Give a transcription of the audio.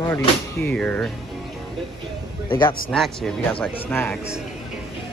Already here. They got snacks here if you guys like snacks.